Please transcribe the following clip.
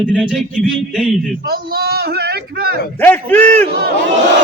Edilecek gibi değildir. Allahu Ekber. Tekbir!